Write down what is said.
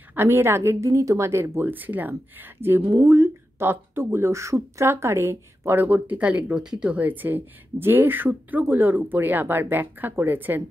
আমি এর আগের দিনই তোমাদের বলছিলাম যে মূল তত্ত্বগুলো সূত্রাকারে পরবর্তীকালে গ্রথিত হয়েছে, যে সূত্রগুলোর উপরে আবার ব্যাখ্যা করেছেন।